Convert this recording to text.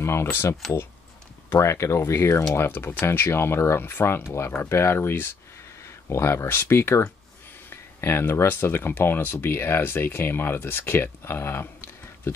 Mount a simple bracket over here, and we'll have the potentiometer out in front. We'll have our batteries, we'll have our speaker, and the rest of the components will be as they came out of this kit. The